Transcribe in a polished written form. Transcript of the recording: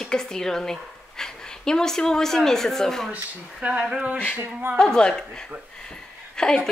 Кастрированный. Ему всего 8 месяцев. Хороший, хороший мальчик. Облак. Ай ты.